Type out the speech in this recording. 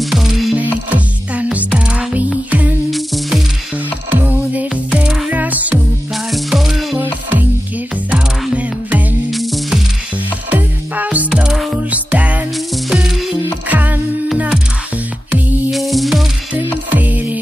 Gólf með gylltan staf í hendi. Móðir þeirra sópar gólf og þrengir þá með vendi. Upp á stól stendur mín kanna, níu nóttum fyrir.